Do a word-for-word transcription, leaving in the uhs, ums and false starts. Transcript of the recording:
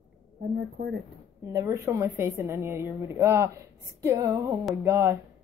Unrecord it. Never show my face in any of your videos. Ah, oh my god.